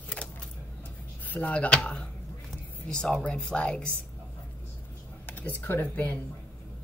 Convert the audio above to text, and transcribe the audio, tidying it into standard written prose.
Flaga. You saw red flags. This could have been.